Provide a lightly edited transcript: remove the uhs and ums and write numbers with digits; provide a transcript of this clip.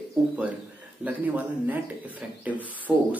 ऊपर लगने वाला net effective force.